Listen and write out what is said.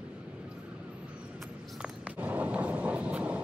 (no speech)